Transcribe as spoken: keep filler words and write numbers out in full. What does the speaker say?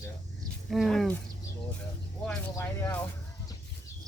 อืม โอ้ยบ่ไหวแล้ว